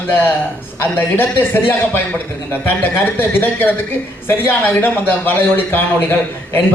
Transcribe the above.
அந்த இடத்தை சரியாக பயன்படுத்திருக்கின்றார். தன் கருத்தை விதைக்கிறதுக்கு சரியான இடம் அந்த வலையொலி காணொளிகள்.